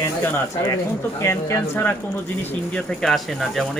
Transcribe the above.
Can can আছে। এখন তো can can ছাড়া কোনো জিনিস ইন্ডিয়া থেকে আসে না। যেমন।